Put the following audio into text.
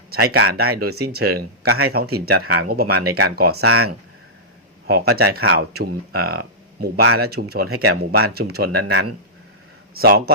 ใช้การได้โดยสิ้นเชิง ก็ให้ท้องถิ่นจัดหางบประมาณในการก่อสร้าง หอกระจายข่าว หมู่บ้านและชุมชนให้แก่หมู่บ้านชุมชนนั้นๆ 2.